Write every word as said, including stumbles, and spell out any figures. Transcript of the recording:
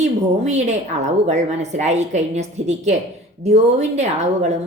ഈ ഭൂമിയുടെ അളവുകൾ മനസ്സിലായി കഴിഞ്ഞ സ്ഥിതിക്ക് ദ്യോവിന്റെ അളവുകളും.